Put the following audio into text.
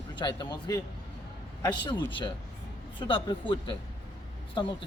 Включайте мозги. А ще лучше, сюди приходьте, становтесь.